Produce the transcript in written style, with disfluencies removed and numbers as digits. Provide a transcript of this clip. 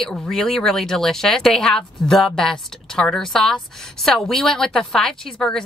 Really, really delicious. They have the best tartar sauce. So we went with the 5 cheeseburgers.